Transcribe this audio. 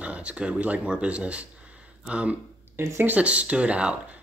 It's good. We like more business. And things that stood out.